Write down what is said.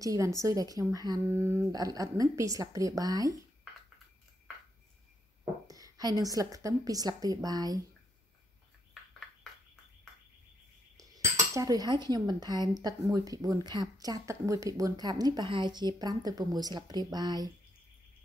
ជីវ៉ាន់ស៊ុយដែលខ្ញុំហាន់ល្អិតៗនឹង2ស្លាបព្រាបាយ ហើយនិងស្លឹកខ្ទឹម2ស្លាបព្រាបាយ។ ចាស់រួចហើយខ្ញុំបន្ថែមទឹក1/4ខាប់។ ចាស់ទឹក1/4ខាប់នេះប្រហែលជា5ទៅ6ស្លាបព្រាបាយ។